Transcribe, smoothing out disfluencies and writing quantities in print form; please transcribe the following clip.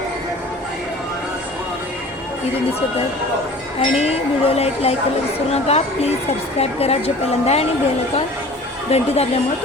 इथे दिसत आहेत. आणि व्हिडिओला एक लाईक करायला विसरू नका. प्लीज सबस्क्राईब करा जे पहिल्यांदा आणि बेल आयकॉन घंटी दाबल्यामुळे.